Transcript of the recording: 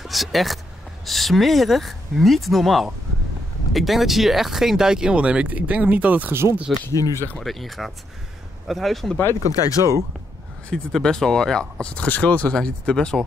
Het is echt smerig, niet normaal. Ik denk dat je hier echt geen duik in wil nemen. Ik denk ook niet dat het gezond is als je hier nu zeg maar erin gaat. Het huis van de buitenkant, kijk zo. Ziet het er best wel, ja, als het geschilderd zou zijn, ziet het er best wel